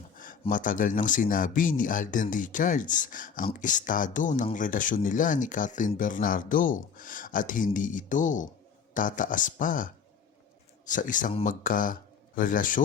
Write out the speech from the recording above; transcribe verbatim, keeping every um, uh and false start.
Matagal nang sinabi ni Alden Richards ang estado ng relasyon nila ni Kathryn Bernardo at hindi ito tataas pa sa isang magkarelasyon.